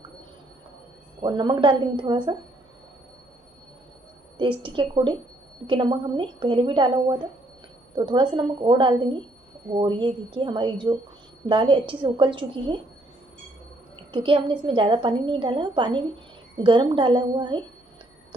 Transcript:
और नमक डाल देंगे थोड़ा सा टेस्ट के अकॉर्डिंग, क्योंकि नमक हमने पहले भी डाला हुआ था, तो थोड़ा सा नमक और डाल देंगे। और ये देखिए हमारी जो दाल है अच्छे से उबल चुकी है, क्योंकि हमने इसमें ज़्यादा पानी नहीं डाला, पानी भी गर्म डाला हुआ है। तो।